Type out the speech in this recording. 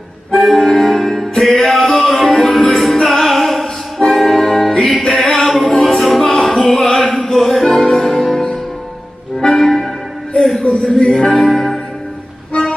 Te adoro cuando estás y te amo mucho más cuando estás lejos de mí.